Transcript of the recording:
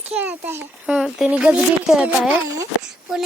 खेळत आहे. त्यांनी गजगे खेळत आहे. पुन्हा.